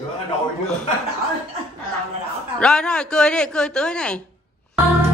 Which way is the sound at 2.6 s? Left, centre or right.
Centre.